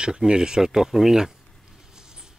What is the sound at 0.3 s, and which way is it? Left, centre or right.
Speech, right.